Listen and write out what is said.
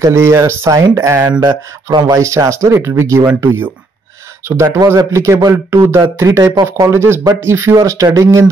Signed and from Vice Chancellor it will be given to you. So that was applicable to the three type of colleges. But if you are studying in